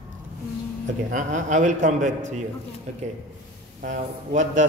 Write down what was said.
Okay, I will come back to you. Okay. Okay. What does